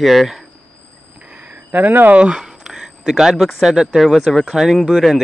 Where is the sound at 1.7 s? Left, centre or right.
Right.